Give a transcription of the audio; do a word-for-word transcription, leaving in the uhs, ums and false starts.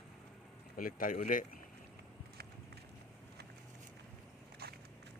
Balik tayo uli.